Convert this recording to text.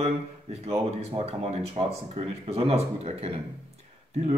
Ich glaube, diesmal kann man den schwarzen König besonders gut erkennen. Die